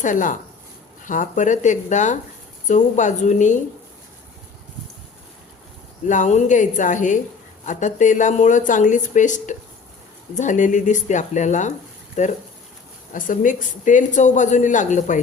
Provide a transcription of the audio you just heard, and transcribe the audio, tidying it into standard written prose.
मसाला हा परत एकदा चहूबाजूनी लावून घ्यायचा आहे. आता तेलामुळं चांगलीच पेस्ट झालेली दिसते आपल्याला. तर असं मिक्स तेल चौबाजूनी लागलं पाहिजे.